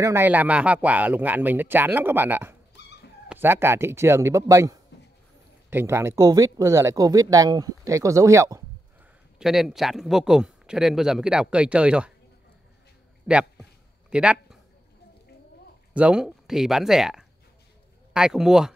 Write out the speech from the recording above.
Hôm nay là mà hoa quả ở Lục Ngạn mình nó chán lắm các bạn ạ. Giá cả thị trường thì bấp bênh. Thỉnh thoảng thì Covid, bây giờ lại Covid đang thấy có dấu hiệu. Cho nên chán vô cùng. Cho nên bây giờ mình cứ đào cây chơi thôi. Đẹp thì đắt, giống thì bán rẻ. Ai không mua.